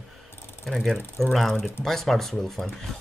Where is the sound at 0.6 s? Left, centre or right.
Centre.